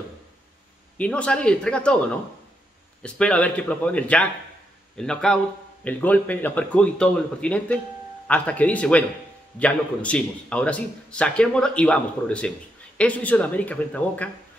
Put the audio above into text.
Y no sale y entrega todo, ¿no? Espera a ver qué propone el jack, el knockout, el golpe, el uppercut y todo lo pertinente, hasta que dice, bueno, ya lo conocimos, ahora sí, saquémoslo y vamos, progresemos. Eso hizo el América frente a Boca.